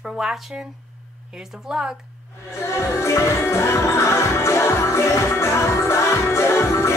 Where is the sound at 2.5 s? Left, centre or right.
Left.